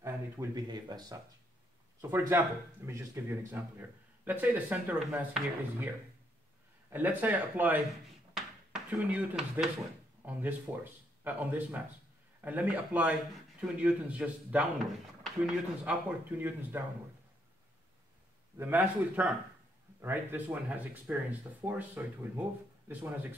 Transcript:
And it will behave as such. So for example, let me just give you an example here. Let's say the center of mass here is here. And let's say I apply 2 newtons this way on this force, on this mass. And let me apply 2 newtons just downward, 2 newtons upward, 2 newtons downward. The mass will turn, right? This one has experienced the force, so it will move. This one has